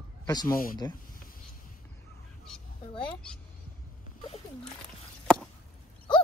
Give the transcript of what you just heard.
A small one there. Where?